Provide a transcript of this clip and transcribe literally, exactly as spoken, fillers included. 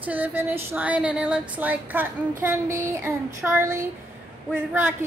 To the finish line, and it looks like Cotton Candy and Charlie with Rocky.